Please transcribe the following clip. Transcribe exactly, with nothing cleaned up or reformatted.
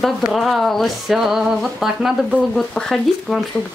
Добралась. Вот так. Надо было год походить к вам, чтобы